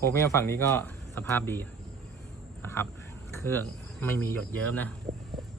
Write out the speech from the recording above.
โครเมียมฝั่งนี้ก็สภาพดี นะครับ เครื่องไม่มีหยดเยิ้มนะ